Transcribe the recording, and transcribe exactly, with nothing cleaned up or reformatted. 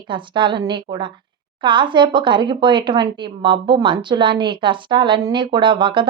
కష్టాలన్నీ కూడా కాసేపు కరిగిపోయేటువంటి మబ్బు మంచులా నీ కష్టాలన్నీ కూడా ఒక.